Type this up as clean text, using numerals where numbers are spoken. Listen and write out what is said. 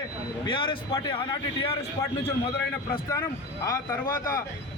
BRS party, ఆనాటి TRS party నుంచి మొదలైన ప్రస్థానం ఆ తర్వాత.